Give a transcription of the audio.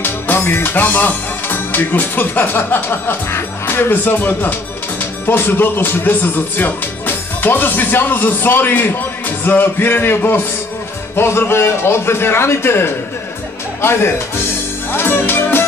Дами, дама и господа. Имаме само една. После Дото ще 10 за цвят. Поздрав специално за Сори, за бирения бос. Поздрав е от ветераните. Айде!